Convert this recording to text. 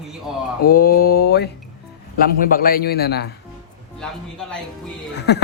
หุยออก โอ้ย ลำหุยบักไลยุ้ยน่ะนะ ลำหุยก็ไล่คุย